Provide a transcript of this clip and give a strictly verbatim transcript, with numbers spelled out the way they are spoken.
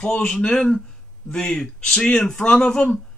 Closing in, the sea in front of them.